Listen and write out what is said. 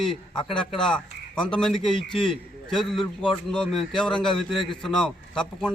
అక్కడక్కడ కొంతమందికే ఇచ్చి చేతులు దులుపుకోవడంలో మేము తీవ్రంగా వ్యతిరేకిస్తున్నాం. తప్పకుండా.